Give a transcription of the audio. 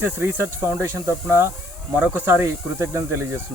Research foundation తరఫున మరొకసారి కృతజ్ఞతలు తెలియజేస్తున్నాను.